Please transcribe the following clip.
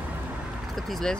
Като излезе.